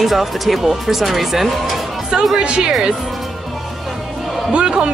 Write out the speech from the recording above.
Off the table for some reason. Sober cheers. 물.